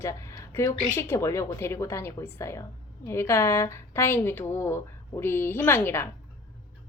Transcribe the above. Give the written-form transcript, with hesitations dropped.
교육 좀 시켜보려고 데리고 다니고 있어요. 얘가 다행히도 우리 희망이랑.